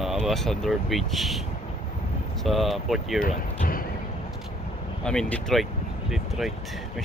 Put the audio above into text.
Ambassador Bridge sa Port Huron. I mean Detroit. Detroit.